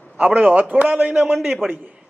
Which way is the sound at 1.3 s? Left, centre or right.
Centre.